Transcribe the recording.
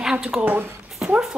I have to go four.